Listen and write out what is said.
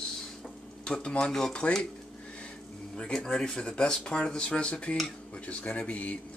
Put them onto a plate. We're getting ready for the best part of this recipe, which is going to be eating.